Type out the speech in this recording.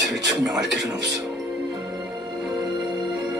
증명할 길은 없어.